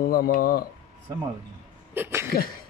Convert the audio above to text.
Ama. Sen mi alacaksın?